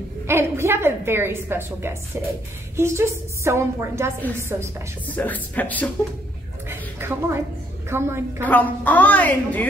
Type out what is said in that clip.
And we have a very special guest today. He's just so important to us and he's so special. So special. Come on, come on, come on, dude.